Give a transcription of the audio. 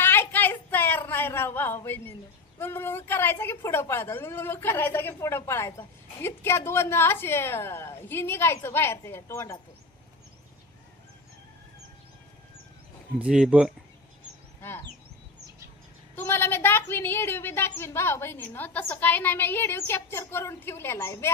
ऐकायच तयार नाही राव भाऊ बहिणीनं. लुलुलु करायचा की पुढं पळायचा, लुलुलु करायचा की पुढं पळायचा. इतक्या दोन असे ही निघायचं बाहेर त्या तोंडातून. जीभ. हा, तुम्हाला मी दाखवीन, येडीव बी दाखवीन भावा बहिणीनं. तसं काय नाही, मी येडीव कॅप्चर करून ठेवलेला आहे.